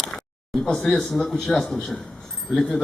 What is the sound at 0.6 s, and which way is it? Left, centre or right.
A man's voice, centre.